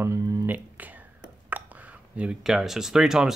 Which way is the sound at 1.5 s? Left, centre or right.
Right.